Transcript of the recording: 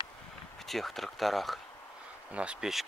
В тех тракторах у нас печки.